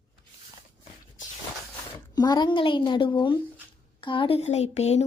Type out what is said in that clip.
மரங்களை நடுவோம், காடுகளை பேணுவோம்.